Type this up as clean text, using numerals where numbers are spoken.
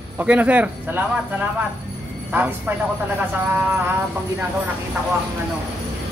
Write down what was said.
Okay na, sir. Salamat, salamat. Satisfied ako talaga sa habang ginagawa. Nakita ko ang ano.